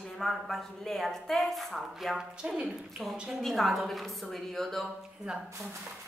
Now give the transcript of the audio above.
Malva, achillea, al tè e salvia. C'è di tutto, c'è indicato per questo periodo. Esatto.